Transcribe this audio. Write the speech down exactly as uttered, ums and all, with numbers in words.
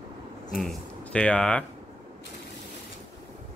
Mm, stay ah.